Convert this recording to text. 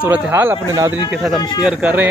सूरत हाल अपने नाज़रीन के साथ हम शेयर कर रहे हैं।